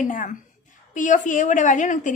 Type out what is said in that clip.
என்ன? P of ஏவோட value எனக்கு தெரியும்.